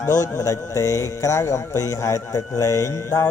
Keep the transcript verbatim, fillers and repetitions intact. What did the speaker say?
ដូចម្តេចទេ ក្រៅអំពីហែលទឹកលេងដោយ។